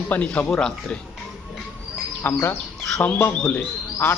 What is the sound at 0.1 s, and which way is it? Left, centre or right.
Speech, centre.